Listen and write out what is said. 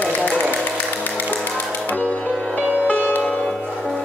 多謝。